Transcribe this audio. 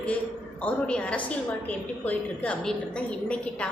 அவருடைய அரசியல் வாழ்க்கை எப்படி போயிட்டுருக்கு அப்படின்றத இன்னைக்கு.